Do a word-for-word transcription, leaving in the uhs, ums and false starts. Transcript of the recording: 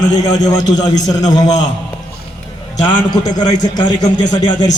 देगा देवा तुझा विसर न व्हावा. दान कुठं करायचं कार्यक्रम त्यासाठी आदर्श.